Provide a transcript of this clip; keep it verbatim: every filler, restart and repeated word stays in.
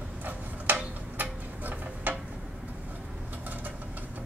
(no speech)